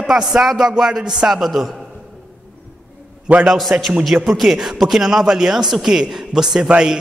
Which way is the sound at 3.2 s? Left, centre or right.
Right.